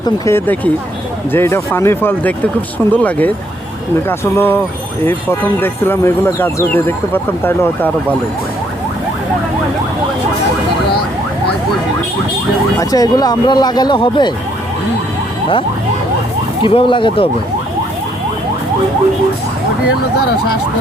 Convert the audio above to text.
প্রথম খেয়ে দেখি যে এটা পানি ফল, দেখতে খুব সুন্দর লাগে, কিন্তু আসলে এই প্রথম দেখছিলাম এগুলো গাছ যদি দেখতে পারতাম তাহলে হয়তো আরও ভালো হতো। আচ্ছা, এগুলো আমরা লাগালে হবে? হ্যাঁ, কীভাবে লাগাতে হবে? যারা শ্বাস।